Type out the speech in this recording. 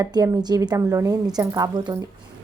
సత్యం మీ జీవితంలోనే నిజం కాబోతుంది.